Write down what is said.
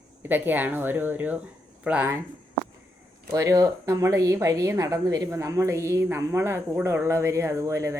ഇതൊക്കെയാണ് ഓരോരോ പ്ലാൻ. ഓരോ നമ്മൾ ഈ വഴിയെ നടന്നു വരുമ്പോൾ നമ്മളെ കൂടെ ഉള്ളവർ അതുപോലെ.